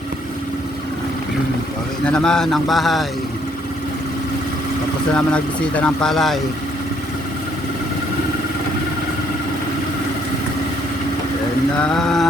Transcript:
Pauwi na naman ang bahay. Tapos na naman nagbisita ng palay. Ayan na.